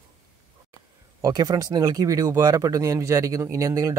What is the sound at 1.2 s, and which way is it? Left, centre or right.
Speech, right.